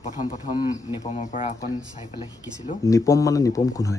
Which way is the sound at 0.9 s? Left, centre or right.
Left.